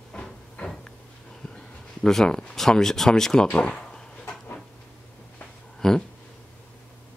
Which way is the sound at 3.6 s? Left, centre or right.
Centre.